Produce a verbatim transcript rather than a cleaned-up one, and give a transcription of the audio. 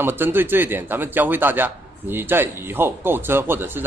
那么针对这一点，咱们教会大家，你在以后购车或者是。